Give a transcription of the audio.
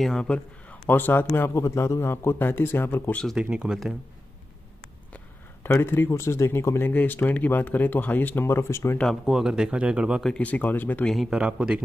यहाँ पर। और साथ में आपको बतला दूँ, आपको 33 यहाँ पर कोर्सेज देखने को मिलते हैं, 33 कोर्सेज देखने को मिलेंगे। स्टूडेंट की बात करें तो highest number of student आपको अगर देखा जाए गढ़वा के किसी कॉलेज में तो यहीं पर आपको देखने।